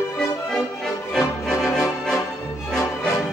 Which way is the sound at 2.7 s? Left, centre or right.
Centre.